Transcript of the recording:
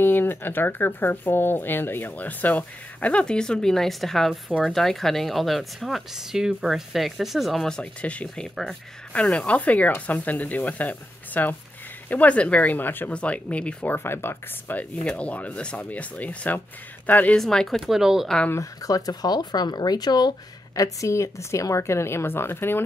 A darker purple, and a yellow. So I thought these would be nice to have for die cutting, although it's not super thick. This is almost like tissue paper. I don't know. I'll figure out something to do with it. So it wasn't very much. It was like maybe $4 or $5, but you get a lot of this, obviously. So that is my quick little collective haul from Rachel, Etsy, the Stamp Market, and Amazon. If anyone